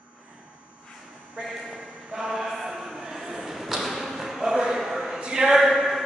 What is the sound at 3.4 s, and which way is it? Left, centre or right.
Arrow, centre.